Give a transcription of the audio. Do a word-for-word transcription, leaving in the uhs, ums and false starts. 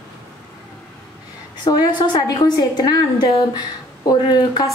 Soya sauce அதிகம் சேர்த்துனா அந்த ஒரு கச.